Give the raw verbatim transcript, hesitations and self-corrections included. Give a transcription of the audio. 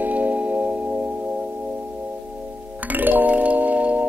(no speech)